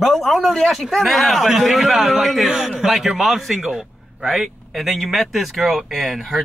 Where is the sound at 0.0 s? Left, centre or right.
Centre.